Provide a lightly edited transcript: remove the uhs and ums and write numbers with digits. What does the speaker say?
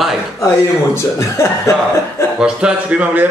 Majke. A imućan. Da, pa šta ću, imam lijepo.